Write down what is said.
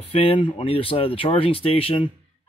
Fin on either side of the charging station.